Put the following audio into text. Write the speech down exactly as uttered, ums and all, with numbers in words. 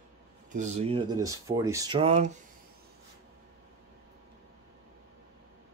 This is a unit that is forty strong.